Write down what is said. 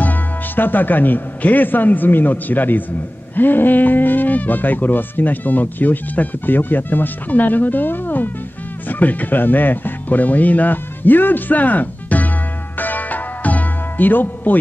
したたかに計算済みのチラリズム。へえ。若い頃は好きな人の気を引きたくってよくやってました。なるほど。それからね、これもいいな。ゆうきさん、色っぽい。